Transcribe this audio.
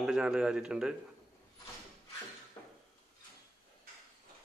രണ്ട് ചാനൽ കാര്യമായിട്ടുണ്ട്.